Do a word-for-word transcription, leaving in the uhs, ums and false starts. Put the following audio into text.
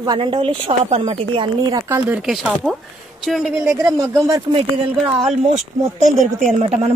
One and only shop అనమాట ఇది, అన్ని రకాలు దొరికే షాపు. చూడండి, వీళ్ళ దగ్గర మగ్గం వర్క్ మెటీరియల్ కూడా ఆల్మోస్ట్ మొత్తం దొరుకుతాయి అనమాట. మనం.